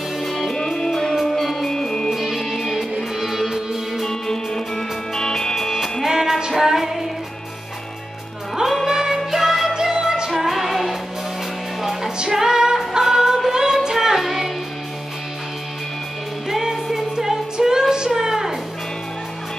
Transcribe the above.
And I try. Oh my God, do I try? I try all the time in this institution.